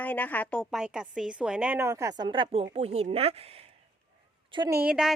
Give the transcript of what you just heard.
นะคะ โตไปกัดสีสวยแน่นอนค่ะสำหรับหลวงปู่หินนะ ชุดนี้ได้